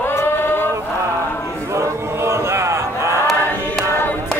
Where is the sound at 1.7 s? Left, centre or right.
Right.